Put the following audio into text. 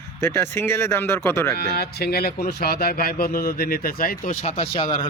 তো এটা সিঙ্গেলের দাম দর কত রাখবেন? সিঙ্গেলে কোনো সহদয় ভাই বন্ধু যদি নিতে চাই তো 87,000।